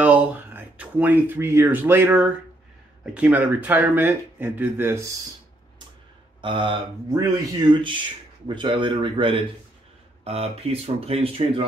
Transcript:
Well, 23 years later, I came out of retirement and did this really huge, which I later regretted, piece from Planes, Trains, and